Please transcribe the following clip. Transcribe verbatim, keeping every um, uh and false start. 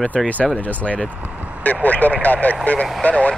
thirty-seven that just landed. Eight four seven, contact Cleveland Center one.